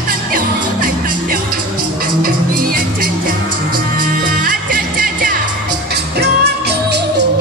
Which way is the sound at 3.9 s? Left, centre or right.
Right.